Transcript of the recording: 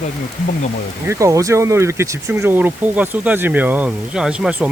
쏟아지면 금방 넘어요. 그러니까 어제 오늘 이렇게 집중적으로 폭우가 쏟아지면 좀 안심할 수 없는.